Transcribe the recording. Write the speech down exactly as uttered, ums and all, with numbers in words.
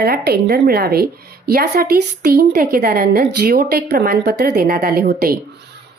Tender मिळावे यासाठीच तीन ठेकेदारांना जिओटेक प्रमाणपत्र देण्यात आले होते.